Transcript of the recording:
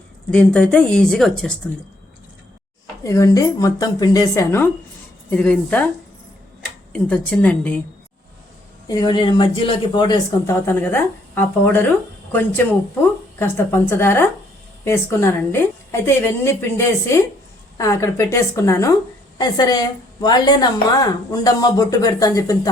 దీంతో అయితే ఈజీగా వచ్చేస్తుంది. ఇదిగోండి మొత్తం పిండేసాను. ఇదిగో ఇంత ఇంత వచ్చిందండి. ఇదిగో నేను మధ్యలోకి పౌడర్ వేసుకొని తాగుతాను కదా, ఆ పౌడరు కొంచెం ఉప్పు కాస్త పంచదార వేసుకున్నానండి. అయితే ఇవన్నీ పిండేసి అక్కడ పెట్టేసుకున్నాను. సరే వాళ్ళేనమ్మా ఉండమ్మా బొట్టు పెడతా అని చెప్పి.